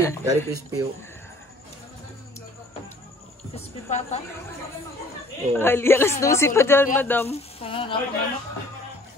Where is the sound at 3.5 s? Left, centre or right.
Left.